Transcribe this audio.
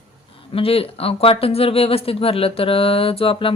म्हणजे कॉटन जर व्यवस्थित भरलं तर जो आपला.